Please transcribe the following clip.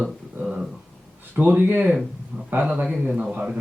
ಸ್ಟೋರಿಗೆ parallel ಆಗಿ ನಾವು ಹಾಡುಗಳನ್ನ.